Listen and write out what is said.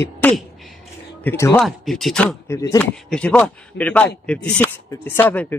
50, 51, 52, 53, 54, 55, 56, 57,